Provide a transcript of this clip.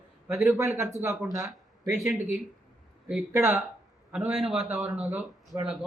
10 రూపాయలు ఖర్చు కాకుండా పేషెంట్కి ఇక్కడ అనువైన వాతావరణంలో వాళ్ళ.